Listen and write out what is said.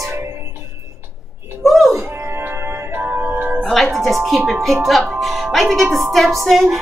Woo. I like to just keep it picked up. I like to get the steps in.